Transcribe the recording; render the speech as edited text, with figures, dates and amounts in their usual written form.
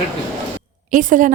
ಈ ಸಲ.